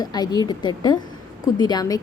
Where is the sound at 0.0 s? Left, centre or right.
Centre.